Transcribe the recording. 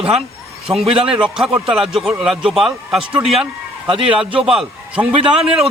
প্রধান, সংবিধানের রক্ষাকর্তা রাজ্যপাল, কাস্টোডিয়ান, কাজেই রাজ্যপাল সংবিধানের।